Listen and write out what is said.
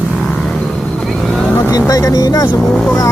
Maghintay kanina, sumuko.